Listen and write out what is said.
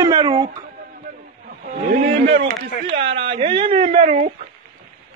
Imperuka. Iyi ni imperuka, isi yarangiye. Iyi ni imperuka.